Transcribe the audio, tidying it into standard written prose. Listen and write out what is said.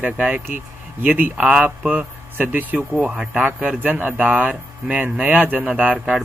रखा है कि यदि आप सदस्यों को हटाकर जन आधार में नया जन आधार कार्ड।